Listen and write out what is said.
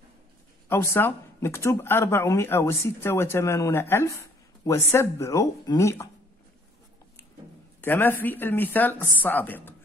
أو سنكتب 486,700 كما في المثال السابق.